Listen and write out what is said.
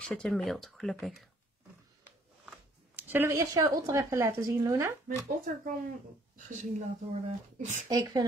Zit in beeld, gelukkig. Zullen we eerst jouw otter even laten zien, Luna? Mijn otter kan gezien laten worden. Ik vind